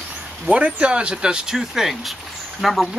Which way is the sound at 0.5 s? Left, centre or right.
Right.